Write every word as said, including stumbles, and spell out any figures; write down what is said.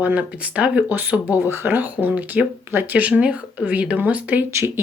На підставі особових рахунків, платіжних відомостей чи